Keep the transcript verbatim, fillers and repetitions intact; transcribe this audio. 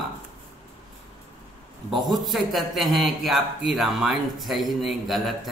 बहुत से कहते हैं कि आपकी रामायण सही नहीं, गलत।